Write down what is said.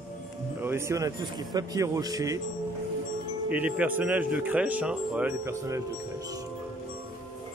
Alors ici, on a tout ce qui est papier rocher et les personnages de crèche. Hein. Voilà, les personnages de crèche.